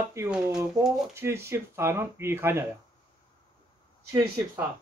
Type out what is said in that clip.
띄우고 74는 위관야야. 74.